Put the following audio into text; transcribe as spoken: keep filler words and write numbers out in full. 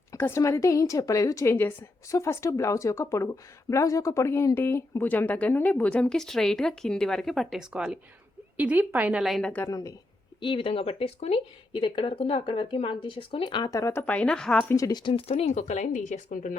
Customer అయితే ఏం చెప్పలేదు changes. So first blouse యొక్క పొడుగు. బ్లౌజ్ యొక్క పొడుగు ఏంటి? భుజం దగ్గర నుండి భుజంకి స్ట్రైట్గా కింది వరకు పట్టేసుకోవాలి. ఇది పైన లైన్ దగ్గర నుండి ఈ విధంగా పట్టేసుకొని, ఇది ఎక్కడి వరకు ఉందో అక్కడి వరకు మార్క్ తీసేసుకొని, ఆ తర్వాత పైన హాఫ్ ఇంచ్ డిస్టెన్స్తో ఇంకొక లైన్ తీసేసుకుంటున్నాను.